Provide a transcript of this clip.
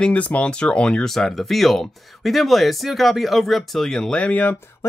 This monster on your side of the field. We then play a single copy of Reptilianne Lamia.